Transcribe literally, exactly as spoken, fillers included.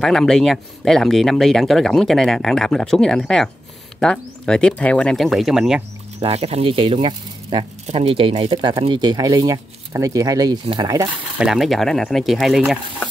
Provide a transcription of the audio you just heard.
Khoảng năm ly nha. Để làm gì năm ly đặng cho nó gỏng trên đây nè, đặng đạp nó đạp xuống như này anh thấy không? Đó, rồi tiếp theo anh em chuẩn bị cho mình nha là cái thanh dây chì luôn nha. Nè, cái thanh dây chì này tức là thanh dây chì hai ly nha. Thanh dây chì hai ly hồi nãy đó, mình làm nãy giờ đó nè, thanh dây chì hai ly nha.